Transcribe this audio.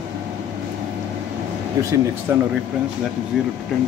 Using external reference, that is 0 to 10.